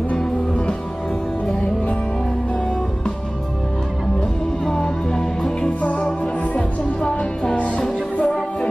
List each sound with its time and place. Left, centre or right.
0.1 s music: left
4.8 s music: centre
5.8 s music: left
7.5 s music: left
7.8 s music: left